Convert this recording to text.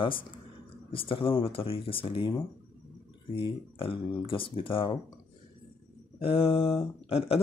استخدمها بطريقة سليمة في القص بتاعه.